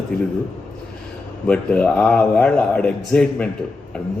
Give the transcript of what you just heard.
తెలీదు. బట్ ఆ వేళ ఆడ ఎగ్జైట్మెంట్.